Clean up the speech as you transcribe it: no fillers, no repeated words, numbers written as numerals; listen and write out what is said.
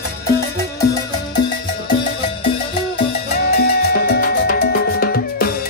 (no speech)